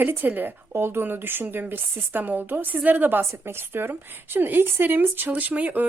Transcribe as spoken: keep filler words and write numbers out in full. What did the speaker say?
Kaliteli olduğunu düşündüğüm bir sistem oldu. Sizlere de bahsetmek istiyorum. Şimdi ilk serimiz çalışmayı.